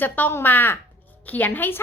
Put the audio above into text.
จะต้องมาเขียนให้